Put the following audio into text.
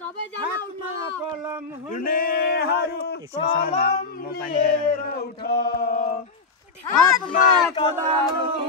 हातमा कलम हुनेहरू कलम लिएर उठ, हातमा कोदालो।